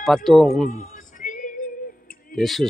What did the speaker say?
Patung Yesus.